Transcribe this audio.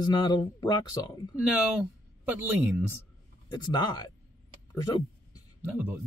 Is not a rock song. No, but leans. It's not. There's no... No,